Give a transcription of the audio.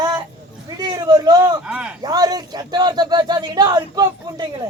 விடியற வரலும் யாரும் கெட்ட வார்த்தை பேசாதீங்கன்னா அல்ப புண்டைங்களே.